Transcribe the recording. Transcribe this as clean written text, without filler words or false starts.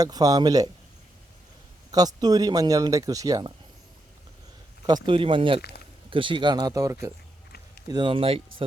ഫാമിലെ കസ്തൂരി മഞ്ഞളിന്റെ കൃഷിയാണ്. കസ്തൂരി മഞ്ഞൾ കൃഷി കാണാത്തവർക്ക് ഇത് നന്നായി.